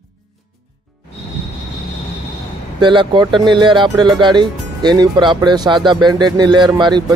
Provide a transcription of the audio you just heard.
પહેલાં કોટનની લેયર આપણે લગાડી, એની ઉપર આપણે સાદા બેન્ડેડની લેયર મારી.